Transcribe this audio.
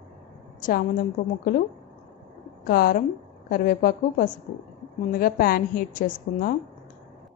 చామదుంప ముక్కలు, కారం, కరివేపాకు, పసుపు. ముందుగా ప్యాన్ హీట్ చేసుకుందాం.